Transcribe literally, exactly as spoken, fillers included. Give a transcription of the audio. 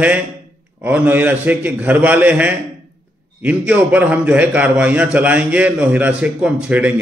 हैं और नौहेरा शेख के घर वाले हैं, इनके ऊपर हम जो है कार्रवाइयां चलाएंगे। नौहेरा शेख को हम छेड़ेंगे।